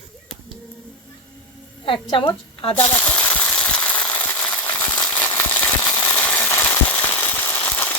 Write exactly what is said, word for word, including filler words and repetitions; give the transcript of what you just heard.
এক চামচ আদা বাটা।